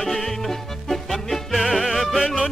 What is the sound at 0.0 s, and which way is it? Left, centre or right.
Music, centre.